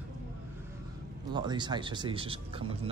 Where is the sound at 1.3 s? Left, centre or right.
Centre.